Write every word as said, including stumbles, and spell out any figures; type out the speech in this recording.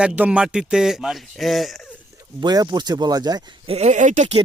একদম মাটিতে মাটিতে। এ, বয়ে পড়ছে বলা যায়। এ- এ- এইটা কি?